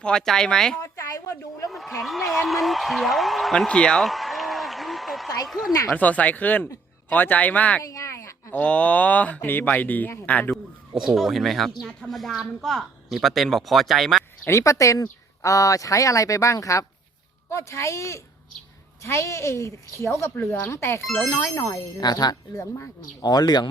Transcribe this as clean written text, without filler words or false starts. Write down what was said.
พอใจไหม พอใจว่าดูแล้วมันแข็งแรงมันเขียว มันเขียว เออมันสดใสขึ้นน่ะ มันสดใสขึ้น พอใจมาก ง่ายๆอ่ะ อ๋อ นี่ใบดี อ่ะดู โอ้โห เห็นไหมครับ ต้นนี้อีกนะธรรมดามันก็ นี่ป้าเต็นบอกพอใจมาก อันนี้ป้าเต็นใช้อะไรไปบ้างครับ ก็ใช้ไอ้เขียวกับเหลือง แต่เขียวน้อยหน่อยเหลือง ถ้า เหลืองมากหน่อย อ๋อ เหลือง